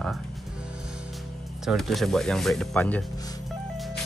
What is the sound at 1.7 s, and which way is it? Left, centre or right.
Speech, centre.